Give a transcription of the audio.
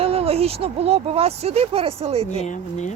Логічно було б вас сюди переселити. Ні, вони.